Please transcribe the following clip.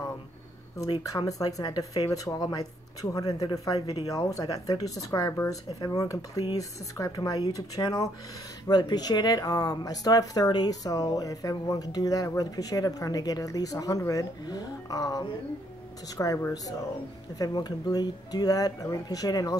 Leave comments, likes, and add to favorites to all of my 235 videos. I got 30 subscribers. If everyone can please subscribe to my YouTube channel, I really appreciate it. I still have 30, so if everyone can do that, I really appreciate it. I'm trying to get at least 100 subscribers, so if everyone can really do that, I really appreciate it. And